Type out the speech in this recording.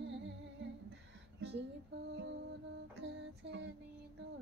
希望の風に乗。